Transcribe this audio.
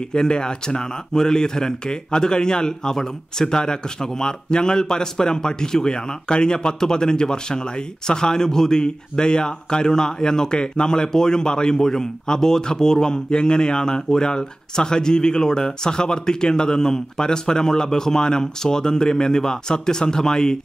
എന്റെ അച്ഛനാണ്, മുരളീധരൻ കെ. അത് കഴിഞ്ഞാൽ അവളും, സിതാര കൃഷ്ണകുമാർ. ഞങ്ങൾ പരസ്പരം പഠിക്കുകയാണ് കഴിഞ്ഞ 10-15 വർഷങ്ങളായി. സഹാനുഭൂതി, ദയ, കരുണ എന്നൊക്കെ നമ്മളെപ്പോഴും പറയുമ്പോഴും അബോധപൂർവം എങ്ങനെയാണ് ഒരാൾ സഹജീവികളോട് സഹവർത്തിക്കേണ്ടതെന്നും പരസ്പരമുള്ള ബഹുമാനം, സ്വാതന്ത്ര്യം എന്നിവ സത്യസന്ധമായി